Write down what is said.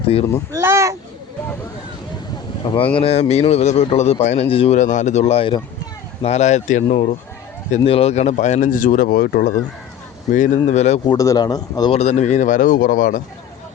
തീർന്നു. അപ്പോൾ അങ്ങനെ മീനുകൾ വില പോയിട്ടുള്ളത് 15 ചൂര 4900, 4800 എന്നിവകൾക്കാണ് 15 ചൂര പോയിട്ടുള്ളത്. മീനിന് വില കൂടുതലാണ്. അതുപോലെ തന്നെ മീൻ വരവ് കുറവാണ്.